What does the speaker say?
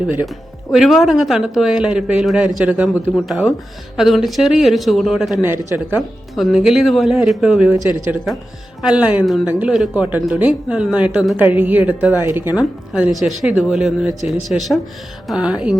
വരും. ഒരുപാടങ്ങ് തണുത്തു പോയാൽ അരിപ്പയിലൂടെ അരിച്ചെടുക്കാൻ ബുദ്ധിമുട്ടാവും. അതുകൊണ്ട് ചെറിയൊരു ചൂടോടെ തന്നെ അരിച്ചെടുക്കാം. ഒന്നുകിൽ ഇതുപോലെ അരിപ്പ ഉപയോഗിച്ച് അരിച്ചെടുക്കാം, അല്ല എന്നുണ്ടെങ്കിൽ ഒരു കോട്ടൺ തുണി നന്നായിട്ടൊന്ന് കഴുകിയെടുത്തതായിരിക്കണം. അതിനുശേഷം ഇതുപോലെ ഒന്ന് വെച്ചതിന് ശേഷം.